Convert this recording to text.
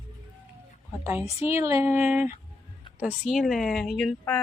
Kuha tayong sili. Ito sili. Yun pa.